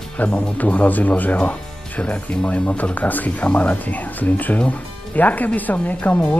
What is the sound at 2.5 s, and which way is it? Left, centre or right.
Speech, left.